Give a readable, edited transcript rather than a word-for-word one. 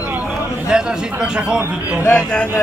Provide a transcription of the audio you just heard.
De ez itt meg se fordítom. Ne.